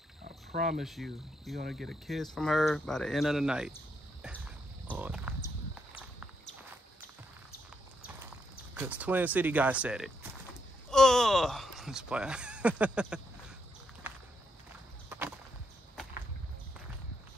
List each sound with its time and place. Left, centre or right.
0.5 s speech: right
0.7 s speech: centre
8.7 s speech: centre
15.0 s a sound: centre